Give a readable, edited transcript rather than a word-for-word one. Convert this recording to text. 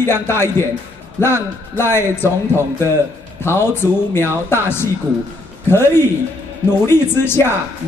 力量大一点，让赖总统的桃竹苗大矽谷可以努力之下。